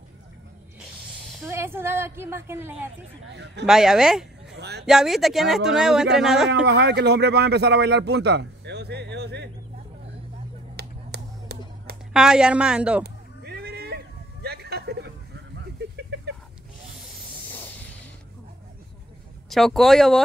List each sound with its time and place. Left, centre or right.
1.4 s a woman's voice: centre
3.3 s a man's voice: right
3.6 s speech: centre
4.6 s speech: right
4.8 s speech: centre
6.6 s a man's voice: right
10.8 s a sound: right
12.1 s speech: centre
13.0 s a sound: right
17.0 s vehicle: centre
19.5 s speech: centre